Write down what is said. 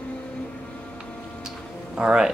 Alright,